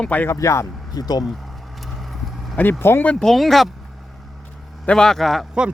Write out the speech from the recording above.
งไปครับย่านขี้ตม อันนี้ผงเป็นผงครับ แต่ว่าก็ความ